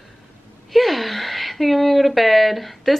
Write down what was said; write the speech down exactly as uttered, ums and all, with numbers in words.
Yeah, I think I'm gonna go to bed. This